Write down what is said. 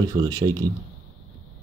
Sorry for the shaking.